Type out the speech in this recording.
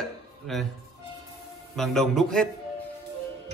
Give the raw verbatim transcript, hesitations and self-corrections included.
Đây, bằng đồng đúc hết.